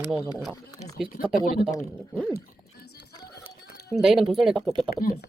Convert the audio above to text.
안 먹어서 뭔가 비스킷 카테고리도 따로 있는데. 그럼 내일은 돈 쓸 일 딱히 없겠다, 그치?